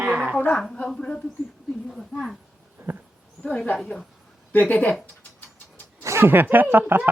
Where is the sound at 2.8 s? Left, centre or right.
Right.